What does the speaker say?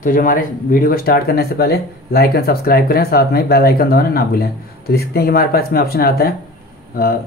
तो जो हमारे वीडियो को स्टार्ट करने से पहले like and subscribe करें, साथ में ही बेल आइकन दबाना ना भूलें। तो देखते हैं कि हमारे पास में ऑप्शन आता है।